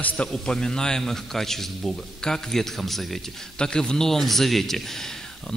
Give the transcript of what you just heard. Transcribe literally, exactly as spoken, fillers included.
Упоминаемых качеств Бога, как в Ветхом Завете, так и в Новом Завете.